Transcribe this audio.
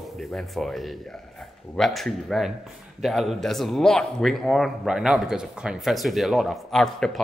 They went for a Web3 event. There's a lot going on right now because of CoinFest, so there are a lot of after